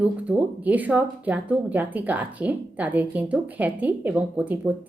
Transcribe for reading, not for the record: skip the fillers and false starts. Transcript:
যুক্ত যেসব জাতক জাতিকা আছে তাদের কিন্তু খ্যাতি এবং প্রতিপত্তি।